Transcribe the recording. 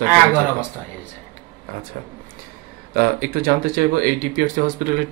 আগর অবস্থা হয়ে যায়। আচ্ছা, একটু জানতে চাইবো এই ডিপিআরসি হসপিটালের।